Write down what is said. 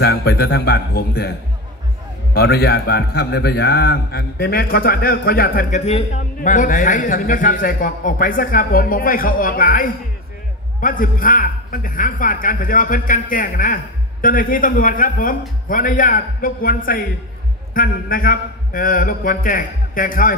สร้างไปแต่ทางบ้านผมแท้ ขออนุญาตบาดคำได้ปะยัง อัน แม่ขอโทษเด้อ ขออนุญาตท่านกะทิ บ้านไหน รถไถอันนี้แม่ครับ ใส่กรอกออกไปซะครับผม บอกไฟเขาออกหลาย มันสิพลาด มันจะหางฟาดกัน เพิ่นจะว่าเพิ่นกลั่นแกล้งนะ เจ้าหน้าที่ตำรวจครับผม ขออนุญาตรบกวนใส่ท่านนะครับ รบกวนแจ้งข่าวให้